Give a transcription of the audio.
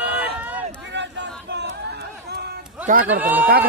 का करता का?